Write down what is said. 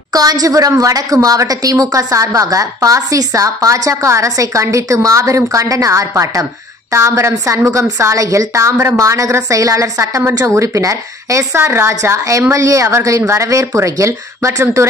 காஞ்சிபுரம் வடக்கு மாவட்ட திமுக சார்பாக பாசிச பாஜக அரசை கண்டித்து மாபெரும் கண்டன ஆர்ப்பாட்டம். தாம்பரம் சண்முகம் சாலையில் தாம்பரம் மாநகர செயலாளர் சட்டமன்ற உறுப்பினர் SR ராஜா MLA அவர்களின் வரவேற்புரையில் மற்றும் துறை.